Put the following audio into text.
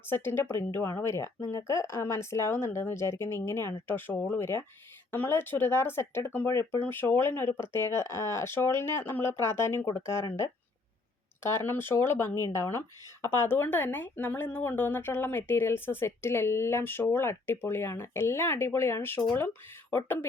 സെറ്റിന്റെ പ്രിൻറ്റുമാണ് വരിക. നിങ്ങൾക്ക് മനസ്സിലാവുന്നുണ്ടെന്ന് വിചാരിക്കുന്നു. ഇങ്ങനെയാണ് കേട്ടോ ഷോൾ വരിക. നമ്മൾ ചുരിദാർ സെറ്റ് എടുക്കുമ്പോൾ എപ്പോഴും ഷോളിനൊരു പ്രത്യേക ഷോളിന് നമ്മൾ പ്രാധാന്യം കൊടുക്കാറുണ്ട്. കാരണം ഷോള് ഭംഗി ഉണ്ടാവണം. അപ്പോൾ അതുകൊണ്ട് തന്നെ നമ്മൾ ഇന്ന് കൊണ്ടുവന്നിട്ടുള്ള മെറ്റീരിയൽസ് സെറ്റിലെല്ലാം ഷോൾ അടിപൊളിയാണ്, എല്ലാം അടിപൊളിയാണ്. ഷോളും ഒട്ടും.